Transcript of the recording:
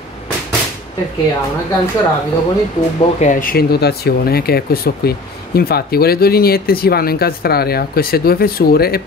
Perché ha un aggancio rapido con il tubo che esce in dotazione, che è questo qui. Infatti quelle due lineette si vanno a incastrare a queste due fessure e